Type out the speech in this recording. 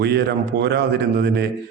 ഉയരം പോരാതിരുന്നതിനെ.